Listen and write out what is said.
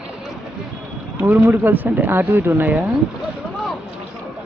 మూడు మూడు కలిసి అంటే అటు ఇటు ఉన్నాయా?